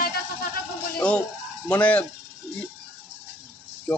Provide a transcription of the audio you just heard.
তো মানে।